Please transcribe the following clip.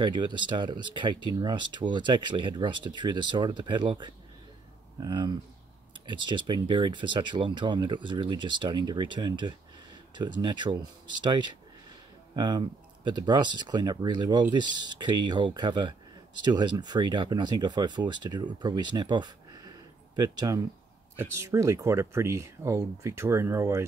Showed you at the start it was caked in rust. Well, it's actually had rusted through the side of the padlock. It's just been buried for such a long time that it was really just starting to return to its natural state. But the brass is cleaned up really well. This keyhole cover still hasn't freed up, and I think if I forced it, it would probably snap off. But it's really quite a pretty old Victorian railway.